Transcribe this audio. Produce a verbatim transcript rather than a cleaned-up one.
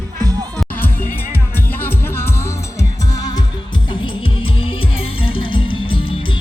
ลาพลา